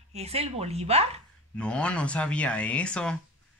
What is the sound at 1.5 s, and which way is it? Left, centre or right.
Speech, centre.